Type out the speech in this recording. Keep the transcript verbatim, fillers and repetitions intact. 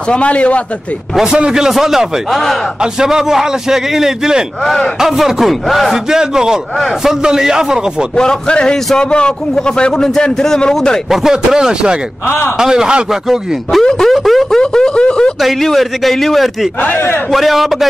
Soomaaliya waa tagtay. War sanadkii la soo dhaafay Al-Shabaab waxaa la sheegay inay dileen afar kun siddeed boqol soddon iyo afar qofood. War qaraxii Soobe oo kunku qof ay ku dhinteen tirada ma lagu daray? War kuwa tirada sheegay amayba xaalku wax ka ogyihiin. Qayli weerti, qayli weerti, waryaa.